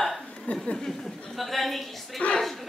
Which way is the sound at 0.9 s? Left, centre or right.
Centre.